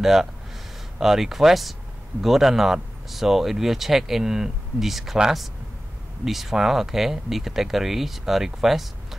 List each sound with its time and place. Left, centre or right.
0.0 s speech: centre